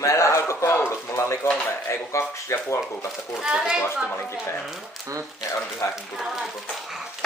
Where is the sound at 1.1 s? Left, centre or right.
Left.